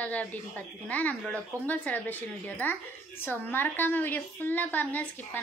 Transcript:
அப்படின்னு பார்த்தீங்கன்னா நம்மளோட பொங்கல் செலிப்ரேஷன் வீடியோ தான். ஸோ மறக்காமல் வீடியோ ஃபுல்லாக பாருங்கள், ஸ்கிப்.